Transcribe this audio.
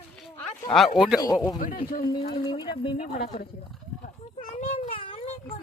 আর ওটা মিমি ভাড়া করেছিল।